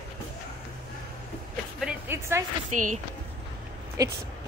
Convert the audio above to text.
It's nice to see. It's